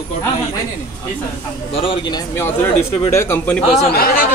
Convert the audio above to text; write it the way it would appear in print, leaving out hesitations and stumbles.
बरोबर की नाही? मी authorise distributor, company person आहे.